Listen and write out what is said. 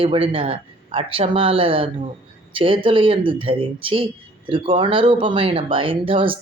చేయబడిన అక్షమాలలను చేతుల యందు ధరించి త్రికోణరూపమైన బైంధవ.